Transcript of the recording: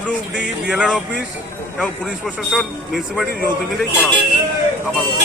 WD, BLR office এবং police প্রশাসন, municipality যৌথ মিলেই করা হচ্ছে আপাতত।